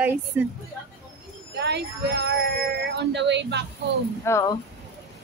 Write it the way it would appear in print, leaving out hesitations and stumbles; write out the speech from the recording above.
Guys. Guys, we are on the way back home. Oo.